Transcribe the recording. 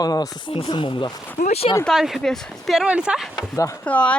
На самому, да. Мы вообще летали, капец. С первого лица? Да. Давай.